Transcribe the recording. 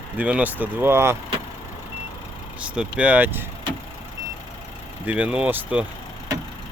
92, 105, 90.